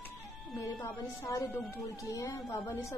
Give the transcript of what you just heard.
मेरे बाबा ने सारे दुख दूर किए हैं, बाबा ने सब।